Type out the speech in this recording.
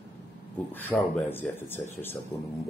Bu uşaq bu əziyyəti çəkirsə, bunun.